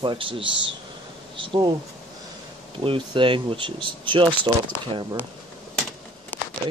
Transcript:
Is this little blue thing, which is just off the camera.